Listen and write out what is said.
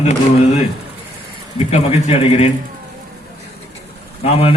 கொள்வது மிக்க மகிழ்ச்சி அடைகிறேன். நாம.